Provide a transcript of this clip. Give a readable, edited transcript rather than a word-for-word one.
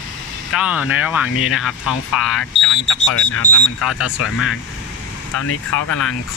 ก็ในระหว่างนี้นะครับ ท้องฟ้ากำลังจะเปิดนะครับ แล้วมันก็จะสวยมาก ตอนนี้เขากำลัง